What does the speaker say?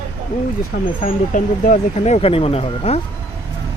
ওই যে সামনে সাইনবোর্ড টাইনবোর্ড দেওয়া যেখানে, ওখানেই মনে হবে না।